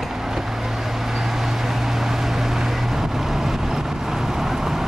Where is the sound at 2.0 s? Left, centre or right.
Centre.